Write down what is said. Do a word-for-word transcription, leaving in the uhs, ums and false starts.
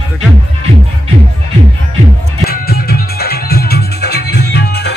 देखा।